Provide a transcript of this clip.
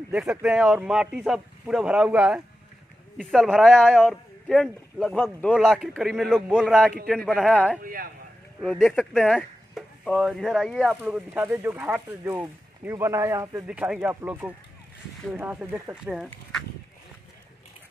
देख सकते हैं। और माटी सब पूरा भरा हुआ है, इस साल भराया है। और टेंट लगभग 2 लाख के करीब में लोग बोल रहा है कि टेंट बनाया है, तो देख सकते हैं। और इधर आइए, आप लोग को दिखा दे जो घाट जो न्यू बना है, यहाँ से दिखाएंगे आप लोग को, तो यहाँ से देख सकते हैं।